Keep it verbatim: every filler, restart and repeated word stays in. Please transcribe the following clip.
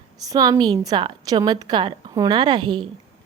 स्वामींचा चमत्कार होणार आहे.